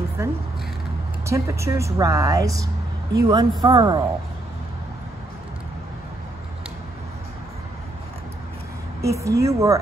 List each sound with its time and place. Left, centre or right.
0.2 s speech: centre
9.0 s speech: centre